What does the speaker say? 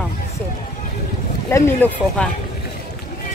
So let me look for her.